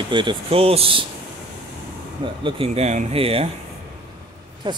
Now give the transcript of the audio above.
Hybrid, of course. But looking down here,